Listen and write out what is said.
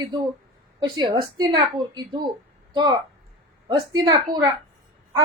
કીધું, પછી હસ્તિનાપુર કીધું. તો હસ્તિનાપુર.